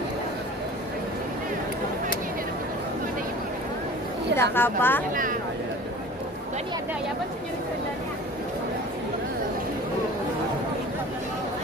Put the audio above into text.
Tidak apa.